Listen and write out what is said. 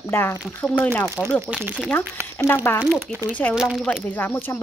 Đà mà không nơi nào có được cô chú anh chị nhá. Em đang bán một cái túi chè ô long như vậy với giá 170.